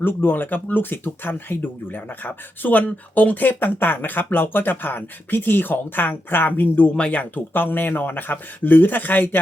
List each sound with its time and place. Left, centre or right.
0.0 s speech: left